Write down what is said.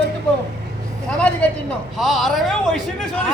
போவோம். சமாதி கட்டிடணும். அறவே வயசுன்னு சொல்லி.